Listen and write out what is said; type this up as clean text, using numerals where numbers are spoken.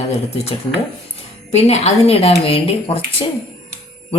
അതെടുത്ത് വെച്ചിട്ടുണ്ട്. പിന്നെ അതിനിടാൻ വേണ്ടി കുറച്ച്.